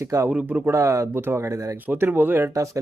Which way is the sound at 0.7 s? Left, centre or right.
Right.